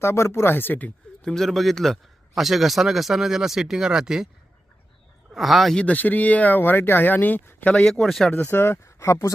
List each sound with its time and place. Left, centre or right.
0.0 s speech: left
1.2 s a man's voice: centre
1.5 s a man's voice: centre
5.3 s speech: centre
5.7 s speech: left
7.7 s speech: centre
8.4 s speech: left
8.8 s speech: left